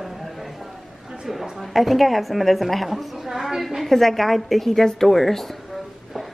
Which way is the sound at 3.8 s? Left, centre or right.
Centre.